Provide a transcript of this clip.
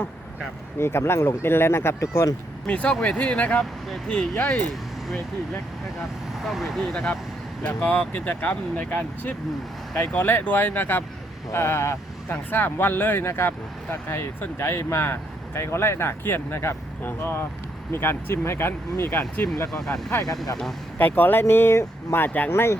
ครับ นี่กำลังลงเต้นแล้วนะครับ ทุกคน มีซ่องเวทีนะครับ เวทีใหญ่เวทีเล็กนะครับซ่องเวทีนะครับ แล้วก็กิจกรรมในการชิมไก่กอเละด้วยนะครับ ทั้ง3 วันเลยนะครับถ้าใครสนใจมาไก่กอเละหน้าเคียนนะครับ ก็มีการชิมให้กันมีการชิมแล้วก็การค่ายกันครับ เนาะไก่กอและนี้มาจากไหน